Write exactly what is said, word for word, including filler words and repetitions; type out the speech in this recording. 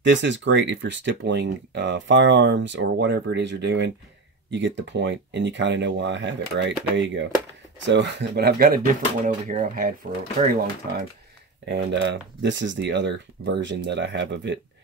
This is great if you're stippling uh, firearms or whatever it is you're doing. You get the point, and you kind of know why I have it, right? There you go. So, but I've got a different one over here I've had for a very long time, and uh, this is the other version that I have of it.